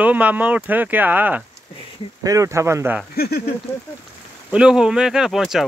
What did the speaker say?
ओ मामा उठ क्या, फिर उठा बंदा। बोले हो मैं कहाँ पहुंचा।